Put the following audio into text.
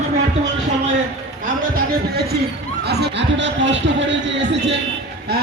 বর্তমান সময়ে আমরা তাকে পেয়েছি। এতটা কষ্ট করে যে এসেছেন।